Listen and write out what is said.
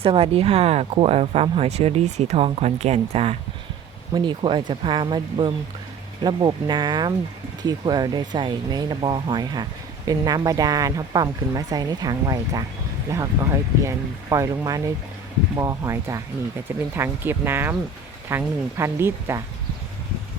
สวัสดีค่ะครูแอ๋วฟาร์มหอยเชอรี่สีทองขอนแก่นจ้า มื้อนี้ครูแอ๋วจะพามาเบิ่ง ระบบน้ำที่ครูแอ๋วได้ใส่ในบ่อหอยค่ะ เป็นน้ำบาดาลเขาปั๊มขึ้นมาใส่ในถังไว้จ้ะแล้วเราก็ค่อยเปลี่ยนปล่อยลงมาใน บ่อหอยจ้ะนี่ก็จะเป็นถังเก็บน้ำถัง1,000 ลิตรจ้ะ